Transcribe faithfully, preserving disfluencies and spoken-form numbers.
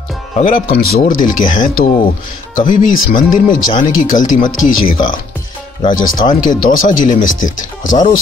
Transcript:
अगर आप कमजोर दिल के हैं तो कभी भी इस मंदिर में जाने की गलती मत कीजिएगा। राजस्थान के दौसा जिले में स्थित हजारों।